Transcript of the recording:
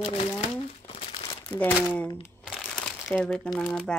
Yan. Then, favorite ng mga bata.